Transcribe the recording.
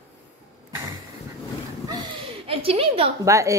El chinito.